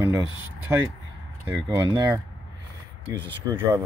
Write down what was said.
Windows tight. They would go in there. Use a screwdriver.